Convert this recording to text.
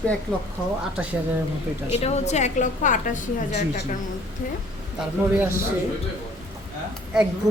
1,88,000-এর মতো এটা। এটা হচ্ছে 1,88,000 টাকার মধ্যে। তারপরে আসছে 1 ভরি।